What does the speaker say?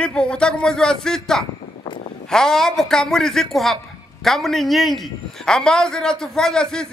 Ipo kutoka mwezi wa 6 hawapo, kampuni ziko hapa, kampuni nyingi ambazo zinatufanya sisi.